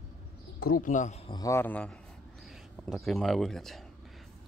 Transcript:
Крупна, гарна. Такий має вигляд.